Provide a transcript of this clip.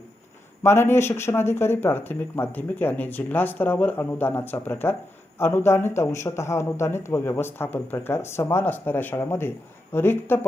माननीय शिक्षणाधिकारी प्राथमिक माध्यमिक यांनी जिल्हास्तरावर अनुदानाचा प्रकार, अनुदानित, अंशतः अनुदानित व व्यवस्थापन प्रकार समान असणाऱ्या शाळांमध्ये रिक्त.